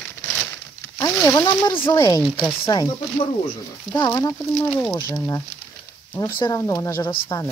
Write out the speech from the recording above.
А ні, вона мерзленька, Сань. Вона подморожена. Да, вона підморожена. Ну, все одно вона ж розтане.